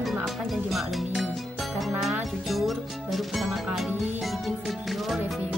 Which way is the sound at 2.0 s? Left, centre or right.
Centre.